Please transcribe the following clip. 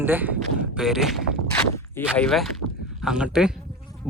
പേര്. ഈ ഹൈവേ അങ്ങോട്ട്.